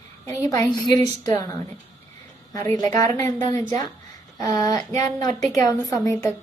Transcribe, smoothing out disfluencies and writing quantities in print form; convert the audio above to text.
എനിക്ക് ഭയങ്കര ഇഷ്ടമാണ് അവനെ. അറിയില്ല കാരണം എന്താണെന്ന് വെച്ചാൽ, ഞാൻ ഒറ്റയ്ക്കാവുന്ന സമയത്തൊക്കെ.